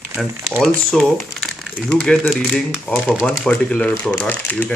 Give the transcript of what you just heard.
And also you get the reading of a one particular product. You can